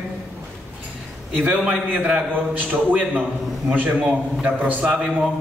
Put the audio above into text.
I veoma mi je drago što ujedno možemo da proslavimo.